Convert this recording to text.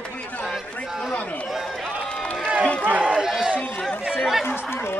29, Frank Morano. Midfielder, a senior from Syracuse, New York.